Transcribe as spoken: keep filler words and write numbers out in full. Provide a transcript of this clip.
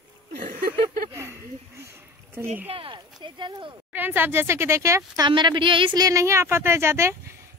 चलिए फ्रेंड्स, आप जैसे कि देखिए, अब मेरा वीडियो इसलिए नहीं आ पाता है ज़्यादा।